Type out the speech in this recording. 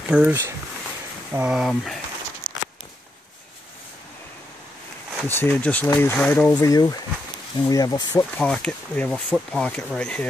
This here just lays right over you, and we have a foot pocket. We have a foot pocket right here.